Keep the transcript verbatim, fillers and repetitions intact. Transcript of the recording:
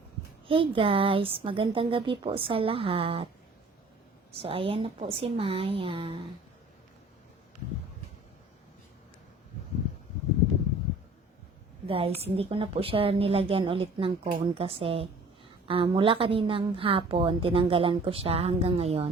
Hey guys, magandang gabi po sa lahat. So ayan na po si Maya. Guys, hindi ko na po siya nilagyan ulit ng cone kasi uh, mula kaninang hapon, tinanggalan ko siya hanggang ngayon.